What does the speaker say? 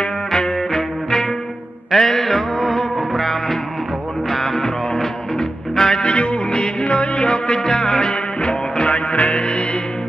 Hello បងប្រាំអូនតាមត្រង់ អាចយូនេះលុយយកទៅចាយបងថ្លាញ់ស្រី។